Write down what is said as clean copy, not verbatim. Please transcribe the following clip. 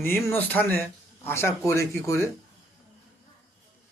নিম্ন স্থানে আশা করে কি করে?